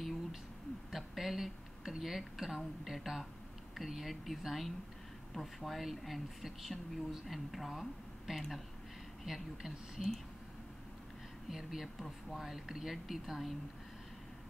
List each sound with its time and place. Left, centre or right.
0.9 s a sound: centre
3.7 s speech: centre
9.2 s speech: centre
11.5 s speech: centre